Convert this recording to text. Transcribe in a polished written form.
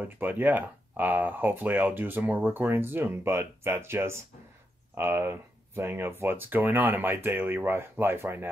But yeah, hopefully I'll do some more recording soon, but that's just a thing of what's going on in my daily life right now.